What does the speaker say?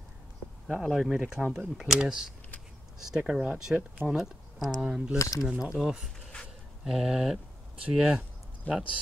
That allowed me to clamp it in place, stick a ratchet on it and loosen the nut off. So yeah, that's